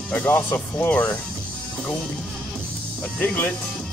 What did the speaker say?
A Gossifleur. Goldie. A Diglett.